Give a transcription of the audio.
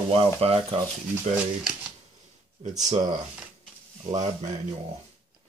A while back off eBay. It's a lab manual.